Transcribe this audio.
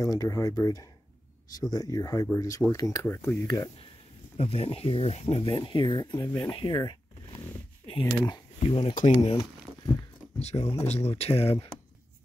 Highlander hybrid so that your hybrid is working correctly. You got a vent here, a vent here, and a vent here, and you want to clean them. So there's a little tab.